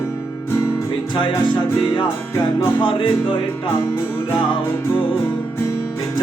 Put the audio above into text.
মিছাই আশা দিয়া কেন হৃদয়টা পুরাও গো।